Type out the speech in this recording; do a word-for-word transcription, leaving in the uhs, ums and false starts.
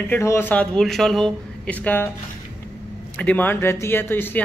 Printed हो, साथ वूल shawl हो, इसका डिमांड रहती है, तो इसलिए।